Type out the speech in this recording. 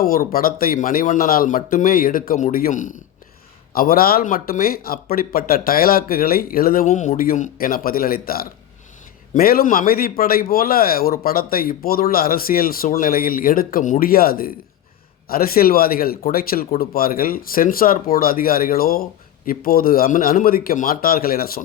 ஒரு படத்தை மணிவண்ணனால் மட்டுமே எடுக்க முடியும். அவரால் மட்டுமே அப்படிப்பட்ட டயலாக்குகளை எழுதவும் முடியும் என பதிலளித்தார். மேலும் அமைதிப்படை போல ஒரு படத்தை இப்போதுள்ள அரசியல் சூழ்நிலையில் எடுக்க முடியாது. அரசியல்வாதிகள் குடைச்சல் கொடுப்பார்கள். சென்சார் போர்டு அதிகாரிகளோ இப்போது அனுமதிக்க மாட்டார்கள் என சொன்னார்.